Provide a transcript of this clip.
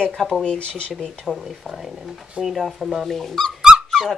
A couple weeks, she should be totally fine and weaned off her mommy, and she'll have